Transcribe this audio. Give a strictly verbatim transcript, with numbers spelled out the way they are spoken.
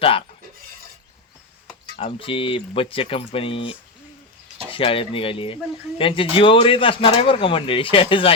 Star. आमची बच्चा company शाळेत निघाली आहे. त्यांच्या जीवावर येत असणार आहे बरं का मंडळी शाळेत.